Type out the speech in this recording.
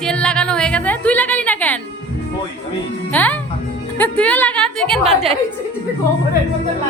তেল লাগানো হয়ে গেছে, তুই লাগালি না কেন? কই আমি? হ্যাঁ, তুইও লাগা, তুই কেন বাদ যাস? গোবরের মতো।